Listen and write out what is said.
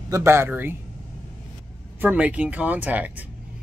the battery from making contact.